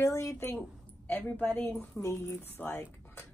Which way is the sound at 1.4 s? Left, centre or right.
Left.